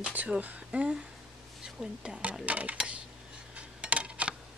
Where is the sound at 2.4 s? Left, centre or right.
Right.